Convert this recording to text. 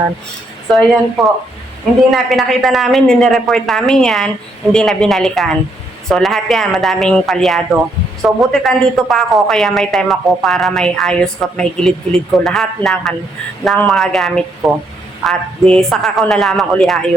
So, ayan po. Hindi na pinakita namin, nire-report namin yan, hindi na binalikan. So, lahat yan, madaming palyado. So, buti nandito pa ako, kaya may time ako para may ayos ko at may gilid-gilid ko lahat ng mga gamit ko. At di, saka ko na lamang uli ayos.